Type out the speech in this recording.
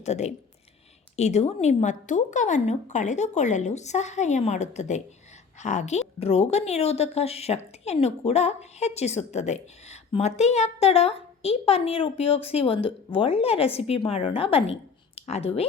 ಇದು ನಿಮ್ಮ ತೂಕವನ್ನು ಕಳೆದುಕೊಳ್ಳಲು ಸಹಾಯ ಮಾಡುತ್ತದೆ, ಹಾಗೆ ರೋಗ ನಿರೋಧಕ ಶಕ್ತಿಯನ್ನು ಕೂಡ ಹೆಚ್ಚಿಸುತ್ತದೆ. ಮತ್ತೆ ಯಾಕೆ ತಡ, ಈ ಪನ್ನೀರ್ ಉಪಯೋಗಿಸಿ ಒಂದು ಒಳ್ಳೆ ರೆಸಿಪಿ ಮಾಡೋಣ ಬನ್ನಿ. ಅದುವೇ.